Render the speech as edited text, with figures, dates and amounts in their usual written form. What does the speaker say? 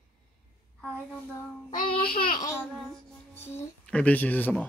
外面还 A B C。 A B C 是什么？